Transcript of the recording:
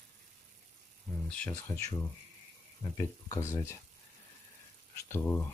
Сейчас хочу опять показать, что